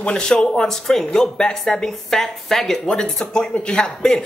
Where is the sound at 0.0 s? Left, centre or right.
Centre.